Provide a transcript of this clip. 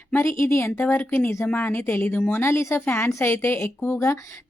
మరి ఇది ఎంతవరకు నిజమా అని తెలీదు. Mona Lisa fans అయితే ఎక్కువగా